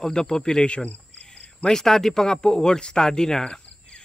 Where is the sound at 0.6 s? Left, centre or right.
Left.